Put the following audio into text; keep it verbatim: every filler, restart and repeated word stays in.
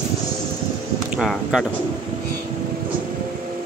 हाँ, काटो।